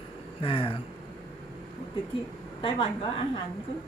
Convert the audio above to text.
แต่ที่ไต้หวันก็อาหารก็